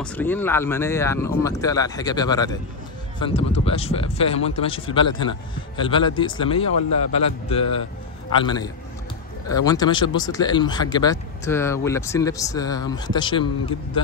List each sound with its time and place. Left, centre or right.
0.0 s speech: centre